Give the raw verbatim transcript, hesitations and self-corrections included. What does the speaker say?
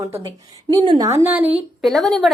ఉంటుంది. నిన్ను నాన్న అని పిలవనివ్వడం.